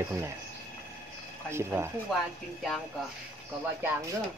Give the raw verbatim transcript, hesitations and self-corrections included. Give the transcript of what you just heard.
คุณแม่ คัน คิดว่า ผู้ว่ากินจางก็ก็ว่าจางเด้อ